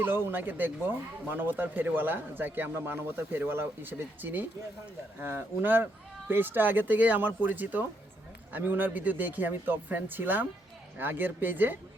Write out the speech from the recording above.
উনাকে দেখব, মানবতার ফেরিওয়ালা, যাকে আমরা মানবতার ফেরিওয়ালা হিসেবে চিনি। উনার পেজটা আগে থেকেই আমার পরিচিত, আমি উনার ভিডিও দেখি, আমি টপ ফ্যান ছিলাম আগের পেজে।